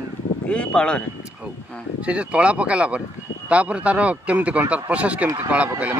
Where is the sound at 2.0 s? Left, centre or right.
Centre.